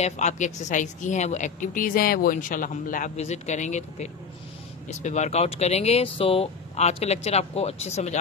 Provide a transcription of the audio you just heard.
आपकी एक्सरसाइज की हैं, वो एक्टिविटीज़ हैं, वो इंशाल्लाह हम लैब विजिट करेंगे तो फिर इस पर वर्कआउट करेंगे। सो आज का लेक्चर आपको अच्छे समझ।